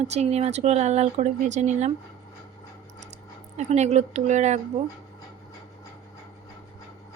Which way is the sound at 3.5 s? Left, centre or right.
Right.